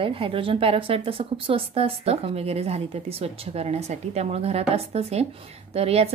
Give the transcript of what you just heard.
Hydrogen peroxide तसं खूप स्वस्त असतं, जखम वगैरे झाली तर ती स्वच्छ करण्यासाठी, त्यामुळे घरात असतंच हे. तर याचं